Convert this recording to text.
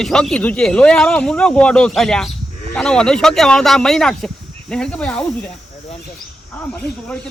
શું કીધું છે? લો યાર, હું ગોડો છે લ્યા. તને વાંધો શું કહેવાનું? તો આ મહી નાખશે. લે હેડ કે ભાઈ, આવું છું લ્યા. હા, મને જોડે.